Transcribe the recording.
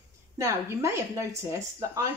Now, you may have noticed that I